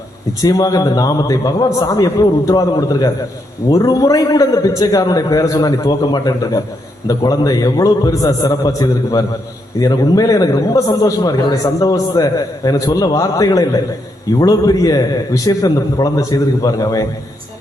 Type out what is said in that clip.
நிச்சயமாக இந்த நாமத்தை பகவான் சாமி எப்போ ஒரு உத்தரவாதம் கொடுத்திருக்காரு. ஒரு முறை கூட இந்த பிச்சைக்காரனுடைய பேரை சொன்னா நீ தோக்க மாட்டேன்னு இருக்கார். இந்த குழந்தை எவ்வளவு பெருசா சிறப்பா செய்திருக்கு பாரு. இது எனக்கு உண்மையில எனக்கு ரொம்ப சந்தோஷமா இருக்கு. என்னுடைய சந்தோஷத்தை எனக்கு சொல்ல வார்த்தைகளே இல்லை. இவ்வளவு பெரிய விஷயத்தை அந்த குழந்தை செய்திருக்கு பாருங்க அவன்.